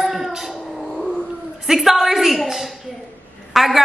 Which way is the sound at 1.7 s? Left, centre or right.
Centre.